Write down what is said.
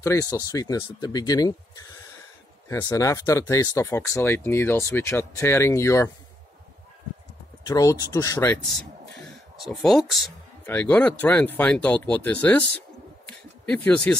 Trace of sweetness at the beginning. Has an aftertaste of oxalate needles which are tearing your throat to shreds. So folks, I'm gonna try and find out what this is. If you see